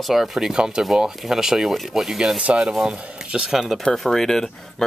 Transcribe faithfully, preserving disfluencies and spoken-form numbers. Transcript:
Also are pretty comfortable. I can kind of show you what, what you get inside of them. Just kind of the perforated.